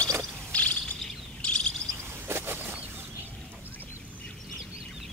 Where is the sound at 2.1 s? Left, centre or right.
Right.